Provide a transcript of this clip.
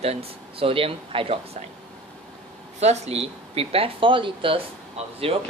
Sodium hydroxide. Firstly, prepare 4 liters of 0.